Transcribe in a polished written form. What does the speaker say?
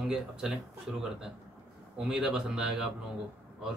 होंगे। अब चलें शुरू करते हैं। उम्मीद है पसंद आएगा आप लोगों को। और।